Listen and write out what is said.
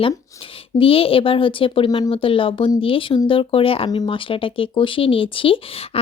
দিয়ে এবার হচ্ছে পরিমাণ মতো লবণ দিয়ে সুন্দর করে আমি মশলাটাকে কষিয়ে নিয়েছি।